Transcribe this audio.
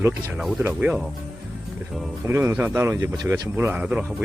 이렇게 잘 나오더라고요. 그래서 공정 영상은 따로 이제 뭐 제가 첨부를 안 하도록 하고요.